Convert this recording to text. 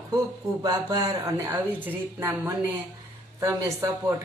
ખૂબ ખૂબ આભાર અને આવી જ રીતના મને તમે સપોર્ટ.